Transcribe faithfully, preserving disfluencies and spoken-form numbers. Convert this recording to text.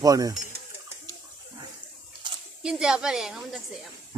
พวกนี้ กินแจ่วปลาแดงแล้วมันจะเสียบ